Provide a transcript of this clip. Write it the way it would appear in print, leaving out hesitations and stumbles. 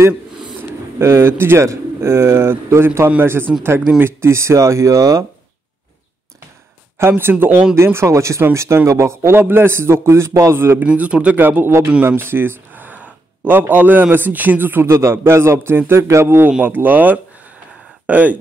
Digər Dövlət İmtahan Mərkəzinin təqdim etdiyi siyahıya. Həmçinin də onu deyim, uşaqlar, keçməmişdən qabaq. Ola bilər siz 9 bazı üzrə birinci turda qəbul ola bilməmisiniz. Lap Allah eləməsin, ikinci turda da bəzi abituriyentlər qəbul olmadılar.